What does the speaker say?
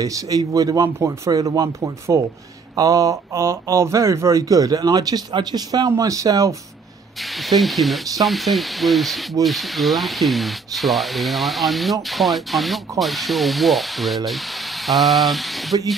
This, either with the 1.3 or the 1.4, are very, very good. And I just found myself thinking that something was lacking slightly, and I'm not quite sure what really. But you